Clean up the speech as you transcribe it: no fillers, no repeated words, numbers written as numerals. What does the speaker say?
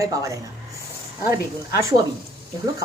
পাওয়া যায় না। আর বেগুন আর সোয়াবিন, এগুলো।